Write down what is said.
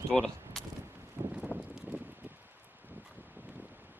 Door.